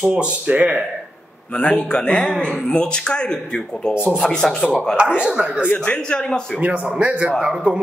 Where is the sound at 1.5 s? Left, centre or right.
Left.